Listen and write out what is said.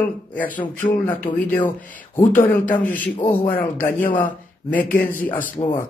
Jak som čul na to video, hutoril tam, že si ohváral Daniela McKenzie a Slovák.